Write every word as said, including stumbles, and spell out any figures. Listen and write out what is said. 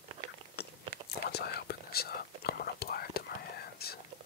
Once I open this up, I'm gonna apply it to my hands.